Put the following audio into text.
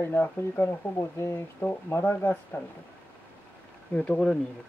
アフリカのほぼ全域とマダガスカルというところにいる。